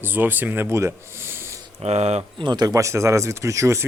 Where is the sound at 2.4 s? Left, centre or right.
Right.